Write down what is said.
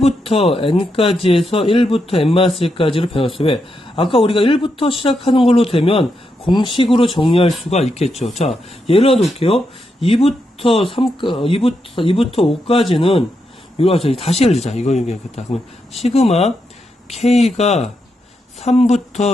1부터 n까지에서 1부터 n-1까지로 변했어요. 왜? 아까 우리가 1부터 시작하는 걸로 되면 공식으로 정리할 수가 있겠죠. 자, 예를 들어 볼게요. 2부터 3, 2부터 5까지는 이거 저희 다시 흘리자. 이거 이렇게 그러면 시그마 k가 3부터